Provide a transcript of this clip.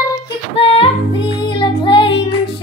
Kickback, feel a claim.